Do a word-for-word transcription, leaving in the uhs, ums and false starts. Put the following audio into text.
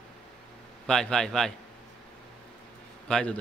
Vai, vai, vai. Vai, Duda.